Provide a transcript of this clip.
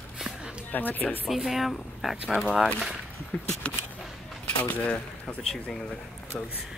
What's up, CFam? Back to my vlog. How's the choosing of the clothes?